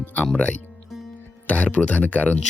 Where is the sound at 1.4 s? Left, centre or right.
Left.